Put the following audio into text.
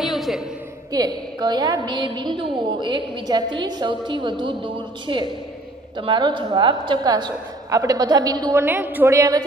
છે કે કયા બે બિંદુઓ એકબીજાથી સૌથી વધુ દૂર છે? તમારો જવાબ ચકાસો. આપણે બધા બિંદુઓને જોડ્યા નથી.